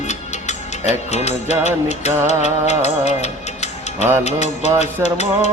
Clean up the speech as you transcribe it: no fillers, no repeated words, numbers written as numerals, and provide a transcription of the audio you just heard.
এখন জানি কার ভালোবাসার।